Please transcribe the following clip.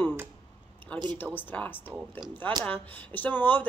Ali vidite ovu strast ovde. Da, da. E, šta imamo ovde?